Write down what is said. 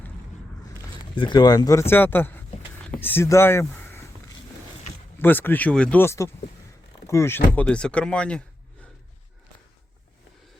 Відкриваємо дверцята, сідаємо. Безключовий доступ. Ключ знаходиться в кармані.